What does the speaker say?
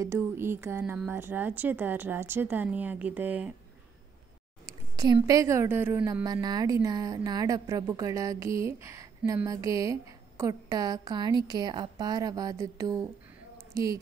ಇದು ಈಗ ನಮ್ಮ ರಾಜ್ಯದ ರಾಜಧಾನಿಯಾಗಿದೆ. ಕೆಂಪೇಗೌಡರು ನಮ್ಮ ನಾಡಿನ ನಾಡಪ್ರಭುಗಳಾಗಿ ನಮಗೆ ಕೊಟ್ಟ ಕಾಣಿಕೆ ಅಪಾರವಾದದ್ದು. ಹೀಗೆ.